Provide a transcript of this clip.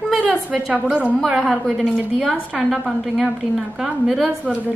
Mirrors வச்சா கூட ரொம்ப அழகாக இருக்கும். இதை நீங்கள் தியா ஸ்டாண்டாக பண்ணுறீங்க அப்படின்னாக்கா மிரர்ஸ் வருது.